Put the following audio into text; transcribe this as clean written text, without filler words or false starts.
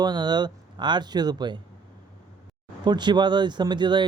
2800 रुपये. पुढची बाजार समिती राहील.